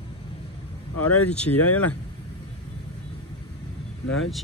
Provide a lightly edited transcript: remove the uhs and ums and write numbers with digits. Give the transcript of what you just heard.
Ở đây thì chỉ đây nữa này. Đấy.